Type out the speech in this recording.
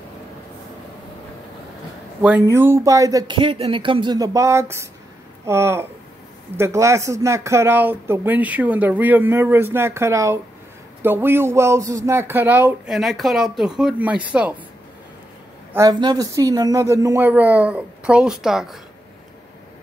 When you buy the kit and it comes in the box, the glass is not cut out, the windshield and the rear mirror is not cut out, the wheel wells is not cut out, and I cut out the hood myself. I've never seen another New Era Pro Stock.